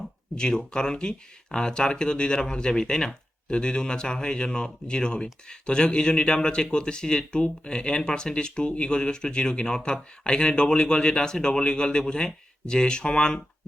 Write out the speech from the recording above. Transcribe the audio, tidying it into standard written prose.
Zero. কারণ কি, চারকে তো দুই দ্বারা ভাগ যাবেই, তাই না? তো দুই দুগুণা চার হয়, এই জন্য জিরো হবে। তো যাই হোক, এই জন্য এটা আমরা চেক করতেছি যে 2 n percentage 2 equal to 0 কিনা। অর্থাৎ এখানে ডবল ইকুয়াল যেটা আছে, ডবল ইকুয়াল দিয়ে বোঝায় যে সমান।